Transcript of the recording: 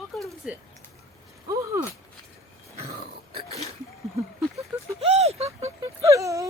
પકડવું છે. ઓહો.